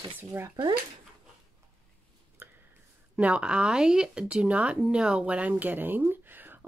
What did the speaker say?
This wrapper. Now, I do not know what I'm getting.